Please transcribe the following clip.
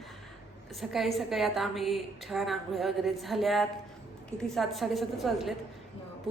सकाळी सकाळी आता आम्ही छान आंघोळ्या वगैरे झाल्यात. किती, 7, 7:30च वाजलेत.